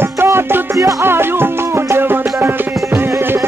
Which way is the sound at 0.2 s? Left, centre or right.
Right.